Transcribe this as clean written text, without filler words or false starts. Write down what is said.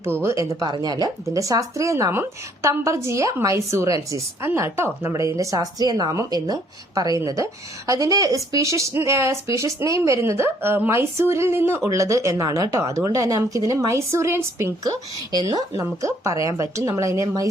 പൂവ് എന്ന് പറഞ്ഞാൽ ഇതിന്റെ ശാസ്ത്രീയ നാമം തമ്പർജിയ മൈസൂറൻസിസ് എന്നാട്ടോ നമ്മുടെ ഇതിന്റെ ശാസ്ത്രീയ നാമം എന്ന് പറയുന്നത്. അതിന്റെ സ്പീഷീസ് നെയിം വരുന്നത് മൈസൂരിൽ നിന്ന് ഉള്ളത് എന്നാണ് കേട്ടോ. അതുകൊണ്ട് തന്നെ നമുക്കിതിനെ മൈസൂറിയൻസ് പിങ്ക് എന്ന് നമുക്ക് പറയാൻ പറ്റും. നമ്മളതിനെ